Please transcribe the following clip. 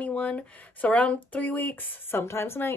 21, so around 3 weeks, sometimes 19.